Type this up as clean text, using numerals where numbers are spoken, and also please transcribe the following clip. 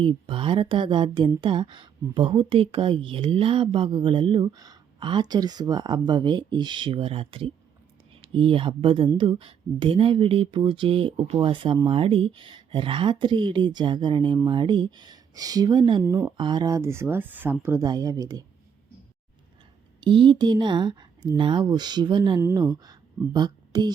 ಭಾರತದಾದ್ಯಂತ ಬಹುತೇಕ ಎಲ್ಲ ಭಾಗಗಳಲ್ಲೂ ಆಚರಿಸುವ ಹಬ್ಬವೇ ಈ ಶಿವರಾತ್ರಿ. ಈ ಹಬ್ಬದಂದು ದಿನವಿಡೀ ಪೂಜೆ, ಉಪವಾಸ ಮಾಡಿ, ರಾತ್ರಿ ಇಡೀ ಜಾಗರಣೆ ಮಾಡಿ ಶಿವನನ್ನು ಆರಾಧಿಸುವ ಸಂಪ್ರದಾಯವಿದೆ. ಈ ದಿನ ನಾವು ಶಿವನನ್ನು ಭಕ್ತಿ.